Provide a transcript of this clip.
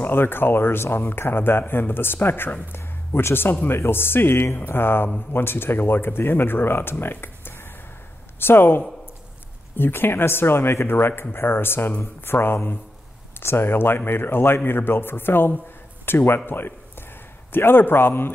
Other colors on kind of that end of the spectrum, which is something that you'll see once you take a look at the image we're about to make. So you can't necessarily make a direct comparison from, say, a light meter built for film to wet plate. The other problem